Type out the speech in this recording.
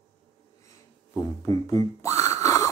Pum, pum, pum.